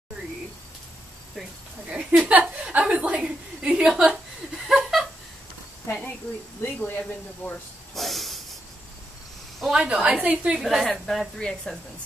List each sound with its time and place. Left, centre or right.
1.9 s chuckle: centre
4.6 s laughter: centre
6.6 s speech: left
7.9 s hiss: centre
9.7 s a woman's voice: centre
10.6 s a woman's voice: centre